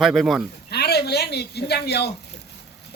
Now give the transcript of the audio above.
ไพรใบม่อน หาได้มาเลี้ยงนี่กินอย่างเดียว